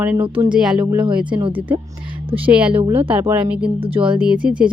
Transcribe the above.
মানে নতুন যে আলুগুলো হয়েছে নদীতে, তো সেই আলুগুলো। তারপর আমি কিন্তু জল দিয়েছি, যে।